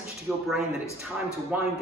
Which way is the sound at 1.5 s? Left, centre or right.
Centre.